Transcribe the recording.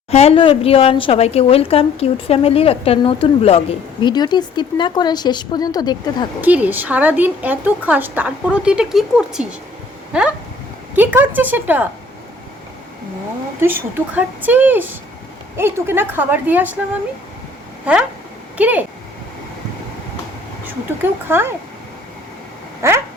Hello everyone, সবাইকে welcome cute ফ্যামিলির একটা নতুন ব্লগে। ভিডিওটি স্কিপ না করে শেষ পর্যন্ত দেখতে থাকো। কি রে, সারাদিন এত খাস, তারপরও তুই এটা কি করছিস? হ্যাঁ, কি খাচ্ছিস সেটা? তুই সুতো খাচ্ছিস? এই তোকে না খাবার দিয়ে আসলাম আমি। হ্যাঁ, কি রে, সুতো কেউ খায়? হ্যাঁ।